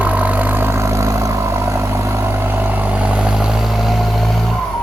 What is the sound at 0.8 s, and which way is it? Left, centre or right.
Vehicle, right.